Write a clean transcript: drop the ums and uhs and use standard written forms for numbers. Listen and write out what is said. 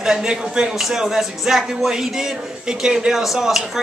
That nickel pickle sale, and that's exactly what he did. He came down and saw us at